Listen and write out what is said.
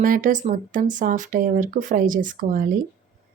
Tomatoes మొత్తం soft అయ్యే వరకు ఫ్రై చేసుకోవాలి.